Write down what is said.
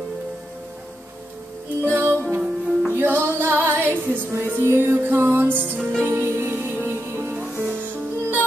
No one in your life is with you constantly. No.